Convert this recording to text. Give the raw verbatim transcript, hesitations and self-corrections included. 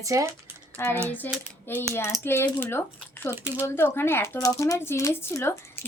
আর এই যে এই ক্লেগুলো, সত্যি বলতে ওখানে এত রকমের জিনিস ছিল।